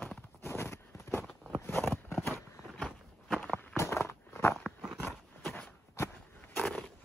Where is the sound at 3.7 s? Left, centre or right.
Left.